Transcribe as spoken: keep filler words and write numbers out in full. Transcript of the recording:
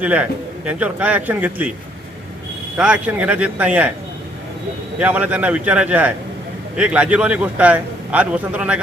आहे, यांच्यावर काय ॲक्शन घेतली, काय ॲक्शन घेण्यात येत नाही आहे, हे आम्हाला त्यांना विचारायचे आहे. एक लाजीरवाणी गोष्ट आहे. आज वसंतराव नाईक.